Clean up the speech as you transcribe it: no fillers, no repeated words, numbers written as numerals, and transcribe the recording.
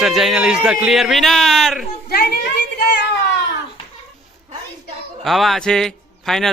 Jainal is the clear winner. Jainal જીત ગયા. આવા છે ફાઇનલ.